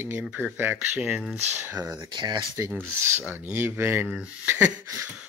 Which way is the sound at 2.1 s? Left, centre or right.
Right.